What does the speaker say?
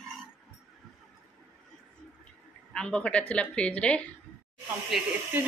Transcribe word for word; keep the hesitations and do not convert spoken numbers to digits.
ଆମ୍ବ ଖଟା ଥିଲା ଫ୍ରିଜରେ, କମ୍ପ୍ଲିଟ୍। ଏତେ।